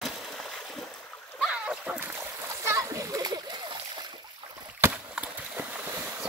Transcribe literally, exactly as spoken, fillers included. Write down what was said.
Stop.